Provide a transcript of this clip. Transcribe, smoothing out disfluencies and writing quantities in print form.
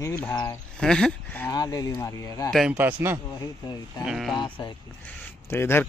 नहीं भाई, कहाँ डेली मारिएगा, टाइम पास ना, वही तो टाइम पास है। तो इधर।